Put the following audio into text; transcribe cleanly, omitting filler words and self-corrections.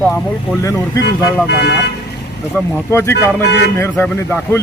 तो अमोल कोल्हेंवरतीच उधळला जाणार. त्याचं महत्त्वाची कारणं जी मेहर साहेबांनी दाखवली.